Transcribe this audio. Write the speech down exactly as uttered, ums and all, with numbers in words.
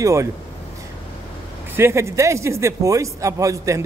Óleo. Cerca de dez dias depois, após o término.